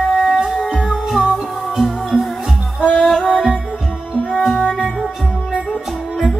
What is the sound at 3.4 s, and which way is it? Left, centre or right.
Music, right.